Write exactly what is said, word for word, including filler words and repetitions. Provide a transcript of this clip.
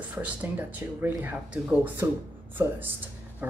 First thing that you really have to go through first.